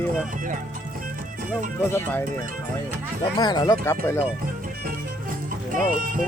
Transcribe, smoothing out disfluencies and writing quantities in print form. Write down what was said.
วะ เราบ่สบายเนี่ย เรามาแล้วเรากลับไปแล้ว เราบ่